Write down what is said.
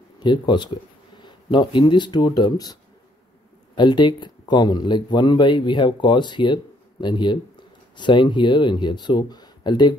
Here cos square. Now in these two terms, I'll take common, like 1 by, we have cos here and here, sine here and here. So I'll take